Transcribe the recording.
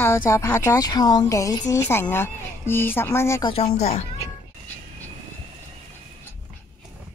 就泊咗喺創紀之城啊，20蚊一個鐘咋。